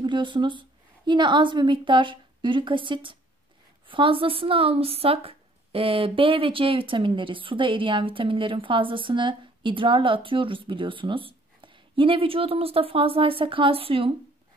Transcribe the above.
Biliyorsunuz. Yine az bir miktar ürik asit. Fazlasını almışsak B ve C vitaminleri, suda eriyen vitaminlerin fazlasını idrarla atıyoruz biliyorsunuz. Yine vücudumuzda fazlaysa kalsiyum.